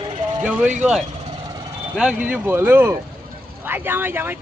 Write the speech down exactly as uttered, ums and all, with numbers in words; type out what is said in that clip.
জামাই কয় না, কিছু বলো। জামাই জামাই।